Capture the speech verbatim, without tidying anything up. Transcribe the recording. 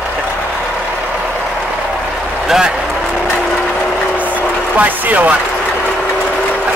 До посева.